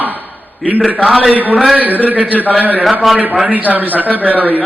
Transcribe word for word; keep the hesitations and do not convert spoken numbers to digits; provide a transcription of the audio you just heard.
இன்று காலை கூட எதிர்க்கட்சி தலைவர் எடப்பாடி பழனிசாமி சட்டப்பேரவையில்.